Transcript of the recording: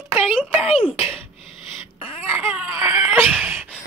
Bang, bang!